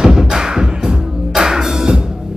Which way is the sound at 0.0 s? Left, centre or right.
Centre.